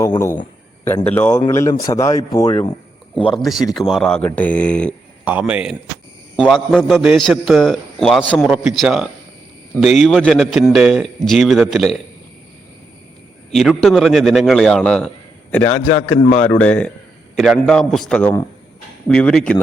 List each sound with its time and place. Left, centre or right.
0.0 s a man's voice: centre
3.7 s a man's voice: centre
5.2 s a man's voice: centre
13.5 s a man's voice: centre
15.7 s a man's voice: left
16.3 s a man's voice: centre